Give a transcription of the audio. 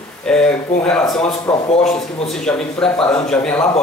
com relação às propostas que você já vem preparando, já vem elaborando.